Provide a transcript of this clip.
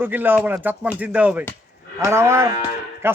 কিনলে হবে না, জাতমান চিনতে হবে। আর আমার।